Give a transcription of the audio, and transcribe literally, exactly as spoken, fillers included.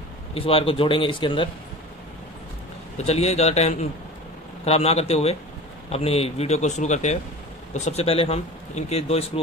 इस वायर को जोड़ेंगे इसके अंदर। तो चलिए ज़्यादा टाइम ख़राब ना करते हुए अपनी वीडियो को शुरू करते हैं। तो सबसे पहले हम इनके दो स्क्रू।